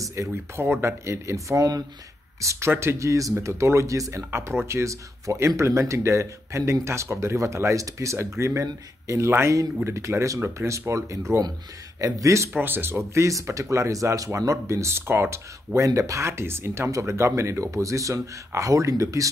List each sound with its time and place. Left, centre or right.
0.0 s speech: right
2.7 s speech: right
4.3 s speech: right
12.5 s speech: right